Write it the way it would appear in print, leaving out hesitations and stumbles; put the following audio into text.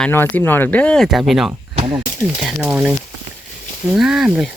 หน่อ 10 หน่อดอกเด้อจ้าพี่น้อง นี่จ้ะหน่อหนึ่ง งามเลย